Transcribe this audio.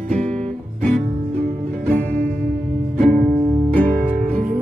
(no speech)